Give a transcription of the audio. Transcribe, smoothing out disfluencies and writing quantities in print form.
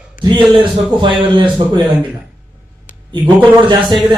3 ಎಲ್ಲಿ ಏರಿಸ್ಬೇಕು, 5 ಎಲ್ಲಿ ಏರಿಸ್ಬೇಕು ಹೇಳಂಗಿಲ್ಲ. ಈ ಗೋಕುಲ್ ರೋಡ್ ಜಾಸ್ತಿ ಆಗಿದೆ.